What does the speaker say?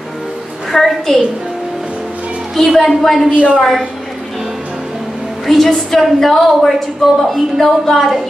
hurting, even when we just don't know where to go, but we know, God, that